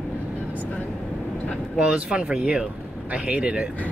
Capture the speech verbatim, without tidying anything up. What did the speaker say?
That was fun. Well, it was fun for you. I hated it.